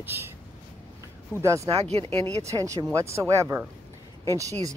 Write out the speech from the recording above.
Who does not get any attention whatsoever, and she's